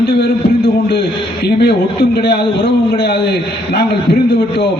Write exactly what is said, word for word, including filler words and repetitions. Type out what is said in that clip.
ரெண்டு பேரும் பிரிந்து கொண்டு இனிமே ஒட்டும் கிடையாது, உறவும் கிடையாது, நாங்கள் பிரிந்து விட்டோம்.